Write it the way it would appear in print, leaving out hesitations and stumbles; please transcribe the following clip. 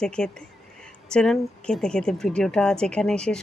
খেতে। চলুন খেতে খেতে ভিডিওটা আজ এখানেই শেষ।